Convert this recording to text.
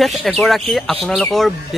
এগৰাকী আপোনালোকৰ।